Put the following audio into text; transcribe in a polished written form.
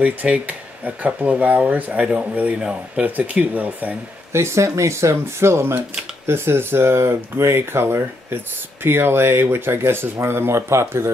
Take a couple of hours, I don't really know, but it's a cute little thing. They sent me some filament. This is a gray color. It's PLA, which I guess is one of the more popular.